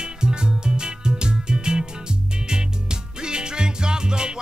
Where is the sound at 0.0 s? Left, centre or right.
Centre.